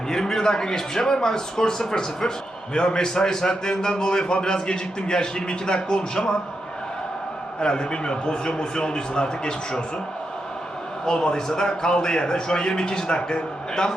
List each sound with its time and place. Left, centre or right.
0.1 s a man's voice: centre
7.6 s a man's voice: left
11.0 s a man's voice: left